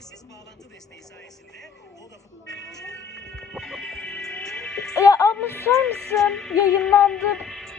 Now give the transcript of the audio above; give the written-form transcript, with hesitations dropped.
Bağlantı desteği sayesinde Vodafone Ya abla susar mısın? Yayınlandı.